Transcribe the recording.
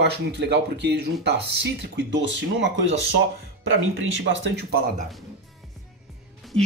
Eu acho muito legal porque juntar cítrico e doce numa coisa só, pra mim preenche bastante o paladar. E